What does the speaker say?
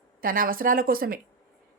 తన అవసరాల కోసమే.